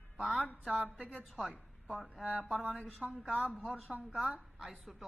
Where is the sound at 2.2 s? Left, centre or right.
Right.